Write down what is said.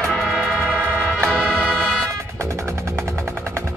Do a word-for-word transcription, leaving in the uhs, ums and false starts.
(no speech)